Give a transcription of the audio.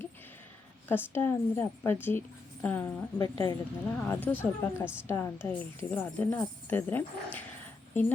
ಕಷ್ಟ ಅಂದರೆ ಅಪ್ಪಾಜಿ ಬೆಟ್ಟ ಹೇಳಿದ್ನಲ್ಲ, ಅದು ಸ್ವಲ್ಪ ಕಷ್ಟ ಅಂತ ಹೇಳ್ತಿದ್ರು. ಅದನ್ನು ಹತ್ತಿದ್ರೆ ಇನ್ನು.